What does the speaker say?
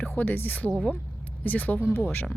Приходить зі Словом Божим.